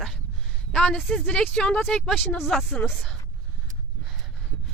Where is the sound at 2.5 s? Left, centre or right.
Centre.